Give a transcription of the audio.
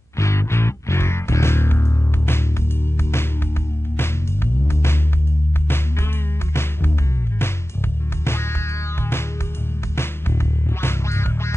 (no speech)